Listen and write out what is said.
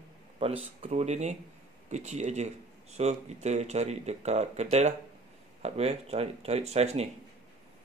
Kepala skru dia ni kecil aja. So kita cari dekat kedai lah, hardware, cari saiz ni.